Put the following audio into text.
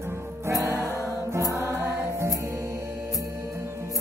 Round my feet.